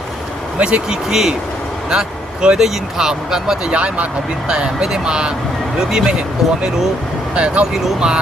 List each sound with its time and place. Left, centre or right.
0.6 s speech: right
1.1 s speech: centre
3.7 s speech: right
7.3 s speech: right